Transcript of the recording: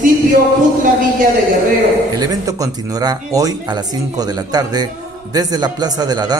Municipio Putla Villa de Guerrero. El evento continuará hoy a las 5 de la tarde desde la Plaza de la Danza.